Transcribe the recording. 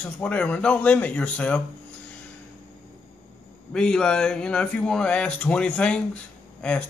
Whatever. And don't limit yourself. Be like, you know, if you want to ask 20 things, ask.